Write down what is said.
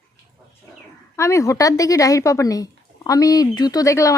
আমি হঠাৎ দেখি রাহির পাপা নেই। আমি জুতো দেখলাম।